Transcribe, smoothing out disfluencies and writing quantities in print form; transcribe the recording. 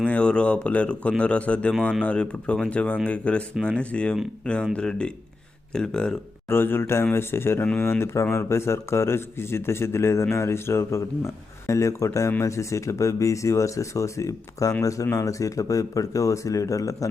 ఎవరూ ఆపలేరు. కొందరు అసాధ్యమా అన్నారు. ఇప్పుడు ప్రపంచమే అంగీకరిస్తోందని సీఎం రేవంత్ రెడ్డి తెలిపారు. రోజులు టైం వేస్ట్ చేశారు. 8 మంది ప్రాణాలపై సర్కారుకి చిత్తశుద్ధి లేదని హరీశ్ రావు ప్రకటన. MLA quota, MLC సీట్లపై BC versus OC. కాంగ్రెస్లో 4 సీట్లపై ఇప్పటికే ఓసీ లీడర్ల.